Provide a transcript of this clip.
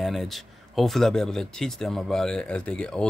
Manage. Hopefully I'll be able to teach them about it as they get older.